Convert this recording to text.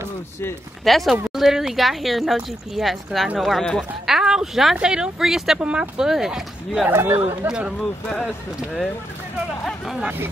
Oh shit. That's a literally got here no GPS because I know where I'm going. Ouch, Jonte, don't freaking step on my foot. You gotta move. You gotta move faster, man. Oh my.